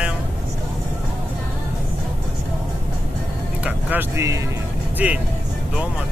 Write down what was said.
Ну как, каждый день дома.